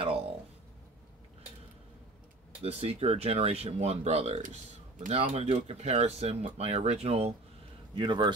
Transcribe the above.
The Seeker Generation 1 brothers. But now I'm going to do a comparison with my original Universe.